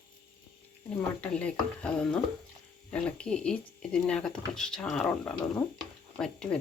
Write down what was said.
ഇനി മട്ടനിലേക്ക് അതൊന്ന് ഇളക്കി ഇതിനകത്ത് കുറച്ച് ചാറുണ്ട്, അതൊന്ന് വറ്റി.